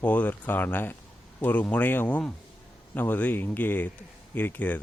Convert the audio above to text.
போவதற்கான ஒரு முனையமும் நமது இங்கே இருக்கிறது.